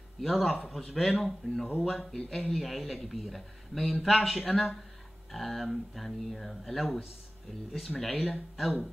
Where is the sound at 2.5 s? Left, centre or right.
Centre.